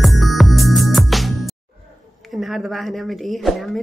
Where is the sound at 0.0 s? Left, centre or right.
Centre.